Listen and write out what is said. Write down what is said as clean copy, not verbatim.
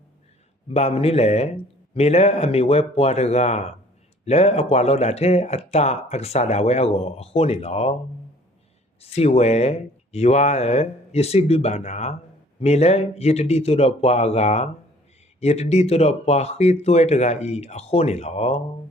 ဘၣ်မနုၤလဲၣ်, မ့ၢ်လၢအမ့ၢ်ဝဲပှၤတဂၤ လၢအကွၢ်လီၤဒၣ်ထဲအသးအကစၢ်ဒၣ်ဝဲအဂီၢ်အဃိန့ၣ်လီၤ. စံးဝဲ, ယွၤဧၢ, ယစံးဘျုးဘၣ်နၤ, မ့ၢ်လၢယတဒ်သိးဒီးပှၤအဂၤ, ယတဒ်သိးဒီးပှၤဃ့သွဲတဂၤအံၤအဃိန့ၣ်လီၤ.